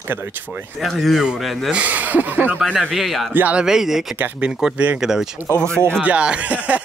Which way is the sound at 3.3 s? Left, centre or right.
Right.